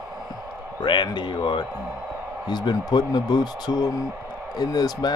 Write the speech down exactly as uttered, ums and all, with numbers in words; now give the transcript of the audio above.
Randy Orton. He's been putting the boots to him in this match.